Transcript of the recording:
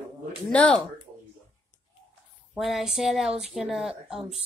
No. When I said I was gonna